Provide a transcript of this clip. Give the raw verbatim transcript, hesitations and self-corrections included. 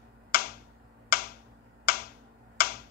(no speech)